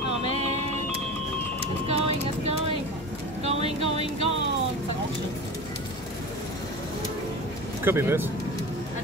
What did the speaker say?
Oh man. It's going, it's going. Going, going, gone. It's an auction. Could be this.